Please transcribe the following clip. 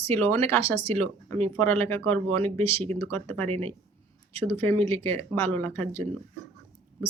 ছিল, অনেক আশা ছিল আমি পড়ালেখা করব অনেক বেশি, কিন্তু করতে পারি নাই, শুধু ফ্যামিলিকে ভালো রাখার জন্য।